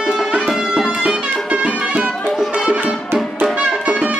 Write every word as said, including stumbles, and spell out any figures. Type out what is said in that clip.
(no speech)